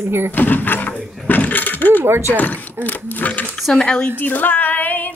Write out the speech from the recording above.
In here. Ooh, more junk. Some LED lights.